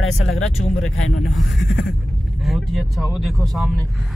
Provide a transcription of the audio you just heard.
ऐसा लग रहा है चूम रखा है इन्होंने। बहुत ही अच्छा। वो देखो सामने।